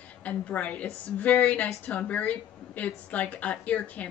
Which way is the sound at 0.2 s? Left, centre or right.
Left.